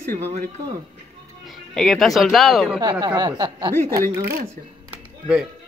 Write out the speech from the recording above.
Maricón. Es que está soldado. Hay que romper acá, pues. ¿Viste la ignorancia? Ve.